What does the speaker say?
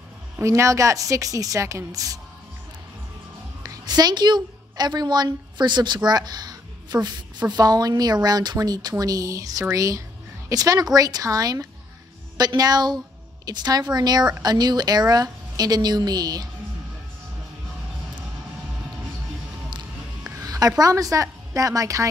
We now got 60 seconds. Thank you, everyone, for following me around 2023. It's been a great time, but now it's time for a new era and a new me. I promise that my kind.